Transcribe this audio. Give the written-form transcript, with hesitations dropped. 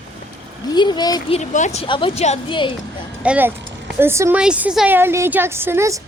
1v1 maç ama canlı yayında. Evet. Isınmayı siz ayarlayacaksınız.